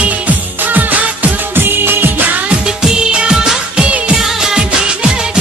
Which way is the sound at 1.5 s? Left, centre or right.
Right.